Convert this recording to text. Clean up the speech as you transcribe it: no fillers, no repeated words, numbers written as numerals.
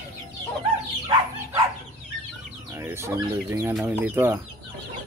Ayos yung buildingan namin dito ah.